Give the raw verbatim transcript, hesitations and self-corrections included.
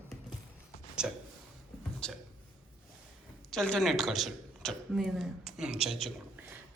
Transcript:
चल चल चल, चल नीट कर, चल चल. मी नाही. हम्म, चल चल.